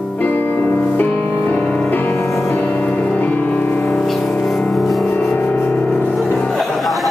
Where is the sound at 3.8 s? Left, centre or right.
Centre.